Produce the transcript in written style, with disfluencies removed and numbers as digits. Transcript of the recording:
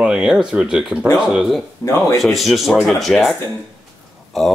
Running air through it to compress it, is it? No, so it's just like a jack? Piston. Oh.